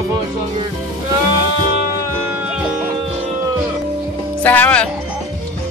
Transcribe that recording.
Much longer. Sahara.